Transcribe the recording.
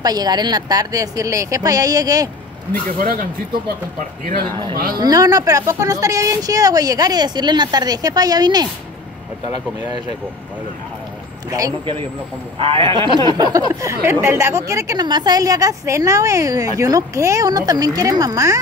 Para llegar en la tarde y decirle, jefa, ya llegué. Ni que fuera ganchito para compartir, así nomás. No, no, pero ¿a poco no estaría bien chida, güey? Llegar y decirle en la tarde, jefa, ya vine. Ahí está la comida de Seco. Si la uno quiere, yo me lo como. El Dago quiere que nomás a él le haga cena, güey. ¿Y uno qué? Uno también quiere mamá.